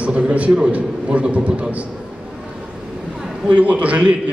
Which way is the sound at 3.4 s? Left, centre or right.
Right.